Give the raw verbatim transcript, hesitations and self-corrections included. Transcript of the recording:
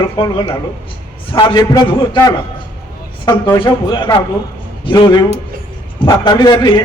పాల్గొన్నాను. సార్ చెప్పినందుకు చాలా సంతోషం నాకు. ఈరోజు మా తల్లిదండ్రులు.